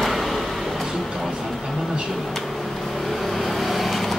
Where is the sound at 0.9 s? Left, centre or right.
Centre.